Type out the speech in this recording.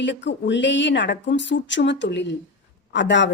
உள்ளேயே நடக்கும் சூட்சும தொழில். அதாவது.